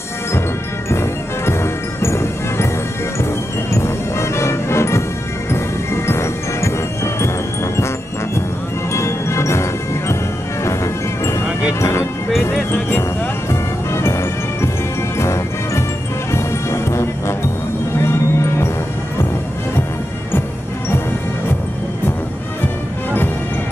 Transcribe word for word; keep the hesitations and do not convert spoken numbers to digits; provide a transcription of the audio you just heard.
आगे चलो चपेटे आगे।